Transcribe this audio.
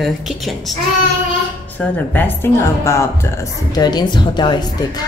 The kitchens. So the best thing about the Citadines Hotel is they